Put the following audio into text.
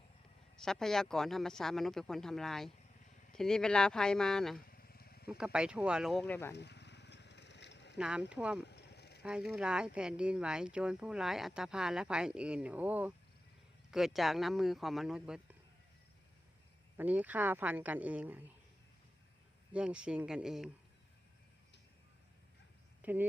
ทรัพยากรธรรมชาติมนุษย์เป็นคนทำลาย ทีนี้เวลาภัยมาน่ะ มันก็ไปทั่วโลกเลยบัดนี้ น้ำท่วม พายุร้าย แผ่นดินไหว โจรผู้ร้าย อันธพาล และภัยอื่นๆ โอ้ เกิดจากน้ำมือของมนุษย์เบิด วันนี้ฆ่าฟันกันเอง แย่งชิงกันเอง ทีนี้